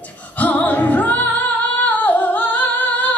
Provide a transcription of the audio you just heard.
On.